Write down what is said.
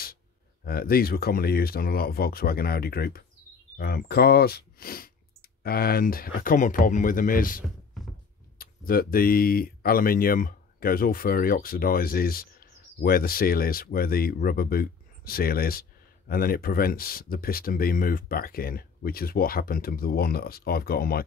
These were commonly used on a lot of Volkswagen Audi Group cars, and a common problem with them is that the aluminium goes all furry, oxidizes where the seal is, where the rubber boot seal is, and then it prevents the piston being moved back in, which is what happened to the one that I've got on my